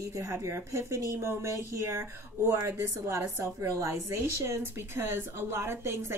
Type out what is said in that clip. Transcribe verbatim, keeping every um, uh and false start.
You could have your epiphany moment here, or this a lot of self-realizations, because a lot of things that